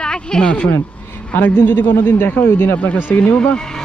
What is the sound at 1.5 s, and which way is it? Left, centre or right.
A man's voice, left.